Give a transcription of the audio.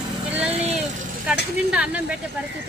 పిల్లల్ని కడుపు నిండా అన్నం పెట్టే పరిస్థితి.